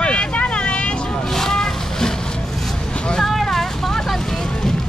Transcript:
来，帮我算钱。